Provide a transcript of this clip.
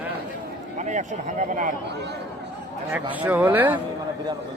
মানে 100 ভাঙাবে না আর কি। 100 হলে।